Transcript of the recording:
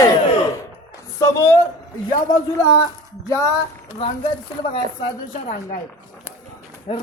समोर या बाजूला ज्या रांगा दिसेल बघा, सह्याद्रीच्या रांगा आहेत.